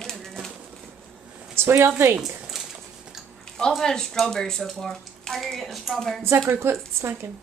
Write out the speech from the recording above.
So what y'all think? All I've had is strawberry so far. I can get a strawberry. Zachary, quit smacking.